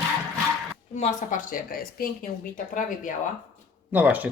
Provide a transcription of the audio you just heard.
Masa, patrzcie jaka jest pięknie ubita, prawie biała. No właśnie.